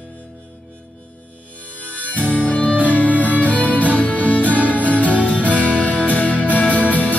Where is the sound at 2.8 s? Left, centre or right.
Left.